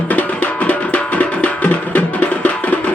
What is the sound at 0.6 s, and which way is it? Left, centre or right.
Music, left.